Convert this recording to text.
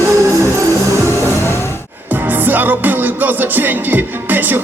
Заробили козаченьки те, що.